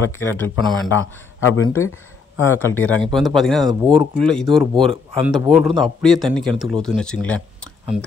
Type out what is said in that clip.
கீழே ட்ரில் பண்ண வேண்டாம் அப்படின்ட்டு கழட்டிடுறாங்க. இப்போ வந்து பார்த்திங்கன்னா அந்த போருக்குள்ளே இது ஒரு போர், அந்த போர்லேருந்து அப்படியே தண்ணி கிணத்துக்குள்ளே ஊற்றுன்னு வச்சுங்களேன். அந்த